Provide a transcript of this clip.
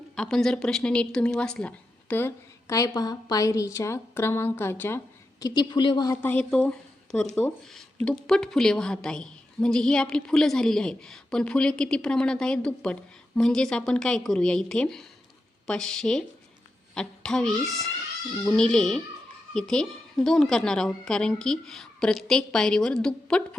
आपण जर प्रश्न नीट तुम्ही वाचला तर काय पहा, पायरीच्या क्रमांकाच्या किती फुले वाहत आहे तो, तर तो दुप्पट फुले वाहत आहे. म्हणजे ही आपली फुलं झालेली आहेत, पण फुले किती प्रमाणात आहेत? दुप्पट. म्हणजेच आपण काय करूया, इथे 528 गुणिले इथे 2 करणार आहोत, कारण की प्रत्येक पायरीवर दुप्पट.